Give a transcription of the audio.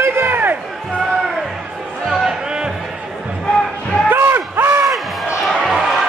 Go! Hands!